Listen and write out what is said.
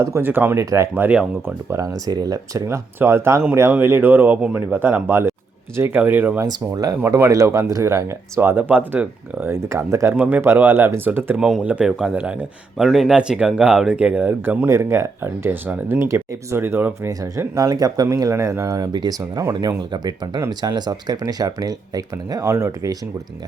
அது கொஞ்சம் comedy track மாதிரி அவங்க கொண்டு போகிறாங்க சீரியலில், சரிங்களா? ஸோ அது தாங்க முடியாமல் வெளியே டோரை ஓப்பன் பண்ணி பார்த்தா நம்ம பாலு விஜய் காவேரி ரொமான்ஸ் மோடில் மொட்டை மாடியில் உட்காந்துருக்குறாங்க. ஸோ அதை பார்த்துட்டு இதுக்கு அந்த கர்மமே பரவாயில்ல அப்படின்னு சொல்லிட்டு திரும்பவும் உள்ளே போய் உட்காந்துறாங்க. மறுபடியும் என்னாச்சு கங்கா அப்படின்னு கேட்குறாரு. கம்முன்னு இருங்க அப்படின்னு டென்ஷன் ஆனது. இன்றைக்கி எபிசோடு இதோட ஃபினிஷ் ஆச்சு. நாளைக்கு அப்கமிங் இல்லைன்னா எதனா பிடிஎஸ் வந்தனா உடனே உங்களுக்கு அப்டேட் பண்ணுறேன். நம்ம சேனலை சப்ஸ்கிரைப் பண்ணி, ஷேர் பண்ணி, லைக் பண்ணுங்கள். ஆல் நோட்டிஃபிகேஷன் கொடுத்துங்க.